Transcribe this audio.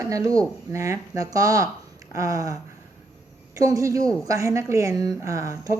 นะลูกนะแล้วก็ ช่วงที่อยู่ก็ให้นักเรียนทบ